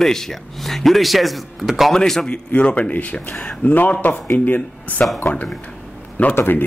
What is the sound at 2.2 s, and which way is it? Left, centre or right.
Speech, left.